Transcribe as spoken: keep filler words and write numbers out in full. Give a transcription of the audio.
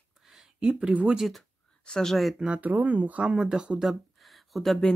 И приводит, сажает на трон Мухаммада Худа, Худабен.